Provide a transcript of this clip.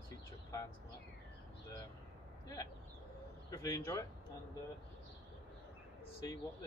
Future plans come up, and yeah, hopefully you enjoy it and see what